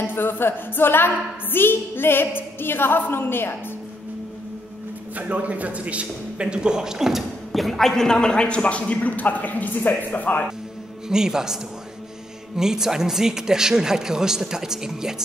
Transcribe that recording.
Entwürfe, solange sie lebt, die ihre Hoffnung nährt. Verleugnen wird sie dich, wenn du gehorchst, und ihren eigenen Namen reinzuwaschen, die Bluttat rächen, die sie selbst befahl. Nie warst du, nie zu einem Sieg der Schönheit gerüsteter als eben jetzt.